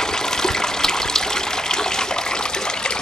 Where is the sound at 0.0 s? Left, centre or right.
Centre.